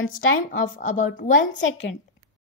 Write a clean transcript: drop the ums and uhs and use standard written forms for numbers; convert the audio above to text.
Time of about 1 second.